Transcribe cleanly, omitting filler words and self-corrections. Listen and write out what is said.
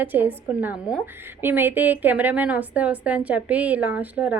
చేసుకున్నాము. మేమైతే కెమెరామెన్ వస్తే వస్తా అని చెప్పి లాస్ట్లో.